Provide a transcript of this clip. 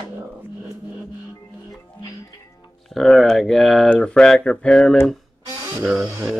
Alright guys, Refractor Perriman. No, it